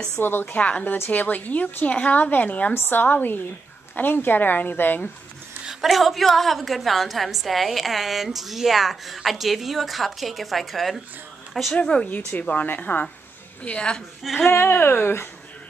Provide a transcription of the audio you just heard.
This little cat under the table, you can't have any. I'm sorry. I didn't get her anything. But I hope you all have a good Valentine's Day, and yeah, I'd give you a cupcake if I could. I should have wrote YouTube on it, huh? Yeah. Hello!